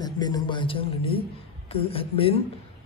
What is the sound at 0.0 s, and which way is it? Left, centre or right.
Speech, centre.